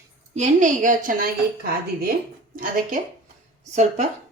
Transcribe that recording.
ಎಣ್ಣೆ ಈಗ ಚೆನ್ನಾಗಿ ಕಾದಿದೆ. ಅದಕ್ಕೆ ಸ್ವಲ್ಪ